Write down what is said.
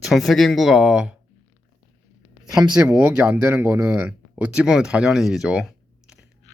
전 세계 인구가 35억이 안 되는 거는 어찌 보면 당연한 일이죠.